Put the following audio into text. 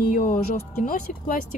Нее жесткий носик пластиковый.